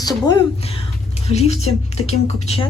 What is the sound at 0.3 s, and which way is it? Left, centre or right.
Speech, centre.